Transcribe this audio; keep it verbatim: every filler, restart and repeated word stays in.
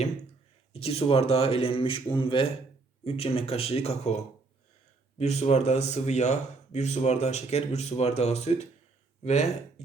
iki su bardağı elenmiş un ve üç yemek kaşığı kakao. bir su bardağı sıvı yağ, bir su bardağı şeker, bir su bardağı süt ve